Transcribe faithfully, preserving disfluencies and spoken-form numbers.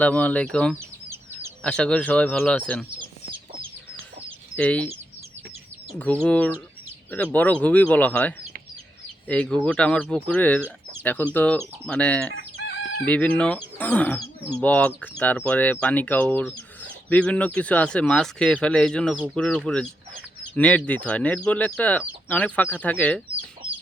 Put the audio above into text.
আসসালামু আলাইকুম, আশা করি সবাই ভালো আছেন। এই ঘুঘুর, এটা বড় ঘুঘুই বলা হয়। এই ঘুঘুটা আমার পুকুরের এখন তো মানে বিভিন্ন বক, তারপরে পানিকাউর, বিভিন্ন কিছু আছে, মাছ খেয়ে ফেলে। এই জন্য পুকুরের উপরে নেট দিতে হয়। নেট বললে একটা অনেক ফাঁকা থাকে।